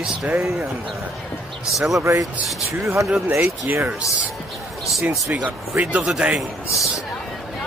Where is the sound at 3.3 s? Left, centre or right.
Right.